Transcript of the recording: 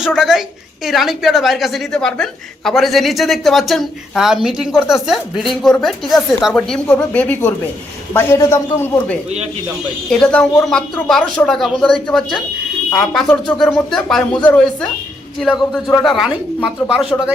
টাকায় এই রানিং পেয়ারটা বাইরের কাছে নিতে পারবেন। আবার এই যে নিচে দেখতে পাচ্ছেন মিটিং করতেছে, ব্রিডিং করবে, ঠিক আছে, তারপর ডিম করবে, বেবি করবে। বা এটার দাম কেমন পড়বে? ওই একই দাম ভাই। এটা দাম ওর মাত্র 1200 টাকা। বন্ধুরা দেখতে পাচ্ছেন, পাথর চোখের মধ্যে পায়ে মোজা রয়েছে, চিলা কবুতর জোড়াটা রানিং মাত্র 1200 টাকা।